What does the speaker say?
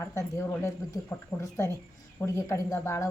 ಮಾಡ್ತಾನೆ ದೇವ್ರು, ಒಳ್ಳೇದು ಬುದ್ಧಿ ಕೊಟ್ಟು ಕುಂಡ್ರಸ್ತಾನೆ. ಹುಡುಗಿ ಕಡೆಯಿಂದ ಭಾಳ.